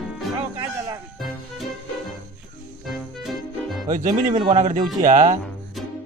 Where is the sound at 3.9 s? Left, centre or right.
Right.